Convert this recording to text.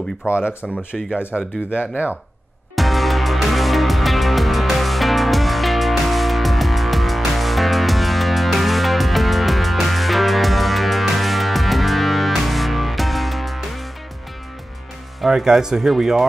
Products, and I'm going to show you guys how to do that now. All right guys, so here we are.